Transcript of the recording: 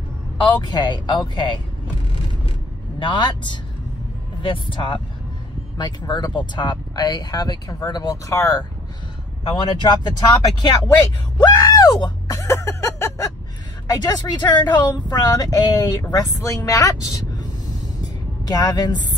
Okay. Not this top, my convertible top. I have a convertible car. I want to drop the top. I can't wait. Woo! I just returned home from a wrestling match. Gavin